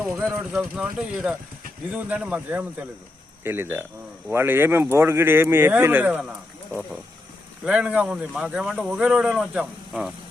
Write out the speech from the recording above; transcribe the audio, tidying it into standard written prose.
ఒకే road వెళ్తున్నామంటే ఈడ ఇది ఉందని మాకేమి తెలియదు. తెలీదా? వాళ్ళు ఏమేమి బోర్డు గిడి ఏమి ఏమి లేదన్న. ఓహో. ప్లెయిన్ గా ఉంది. మాకేమంటే ఒకే రోడ్డు వచ్చాము.